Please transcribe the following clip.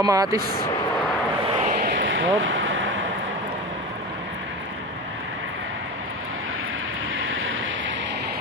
Kamatis. Oh.